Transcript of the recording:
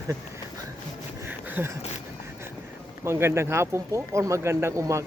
Magandang hapon po or magandang umaga.